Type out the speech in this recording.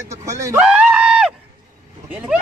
तो खोले नहीं।